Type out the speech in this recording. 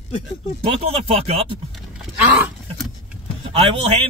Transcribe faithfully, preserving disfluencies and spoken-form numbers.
Buckle the fuck up. Ah! I will hand.